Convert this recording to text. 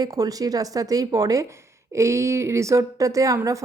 খলসির রাস্তাতেই পড়ে। এই রিসোর্টটাতে আমরা।